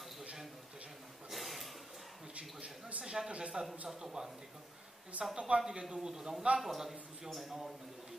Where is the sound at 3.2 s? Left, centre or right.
Right.